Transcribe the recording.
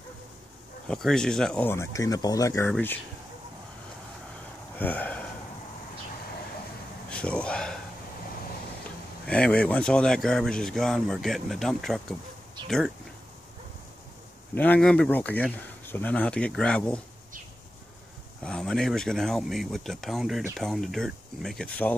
How crazy is that? Oh, and I cleaned up all that garbage. So, anyway, once all that garbage is gone, we're getting a dump truck of dirt. And then I'm going to be broke again. So then I have to get gravel. My neighbor's going to help me with the pounder to pound the dirt and make it solid.